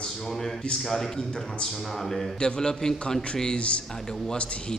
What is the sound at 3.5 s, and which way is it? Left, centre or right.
Speech, left.